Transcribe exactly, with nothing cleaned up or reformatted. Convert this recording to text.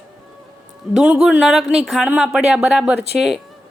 દુણગુણ નરકની ખાણમાં પડ્યા બરાબર છે.